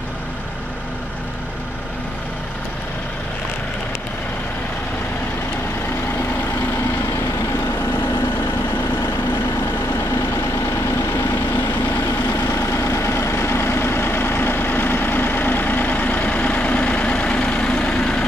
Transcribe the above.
(no speech)